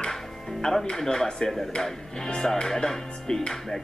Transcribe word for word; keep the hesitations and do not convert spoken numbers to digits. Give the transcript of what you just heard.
I don't even know if I said that right. Sorry, I don't speak Mexican.